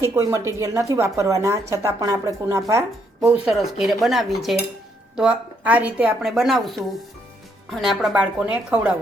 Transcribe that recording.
કોઈ મટીરિયલ નથી વાપરવાના, છતાં પણ આપણે કુનાફા બહુ સરસ ઘેરે બનાવી છે. તો આ રીતે આપણે બનાવશું અને આપણા બાળકોને ખવડાવશું.